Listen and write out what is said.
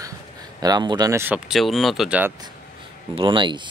রামবুটানের সবচেয়ে উন্নত জাত ব্রুনাই।